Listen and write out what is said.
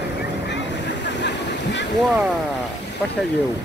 Ua, pasa lleu.